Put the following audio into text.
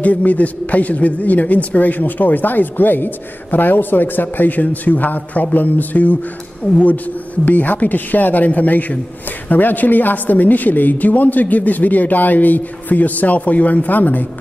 Give me this patients with, inspirational stories. That is great, but I also accept patients who have problems, who would be happy to share that information. Now, we actually asked them initially, do you want to give this video diary for yourself or your own family?